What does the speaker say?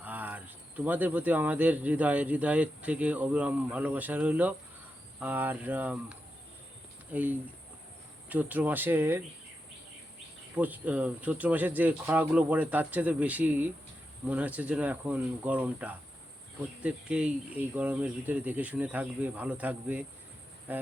আর তোমাদের প্রতি আমাদের হৃদয়ের থেকে অবিরাম ভালোবাসা রইল। আর এই চৈত্র মাসের যে খরাগুলো পড়ে তার চেয়ে বেশি মনে হচ্ছে যেন এখন গরমটা। প্রত্যেককেই এই গরমের ভিতরে দেখে শুনে থাকবে, ভালো থাকবে।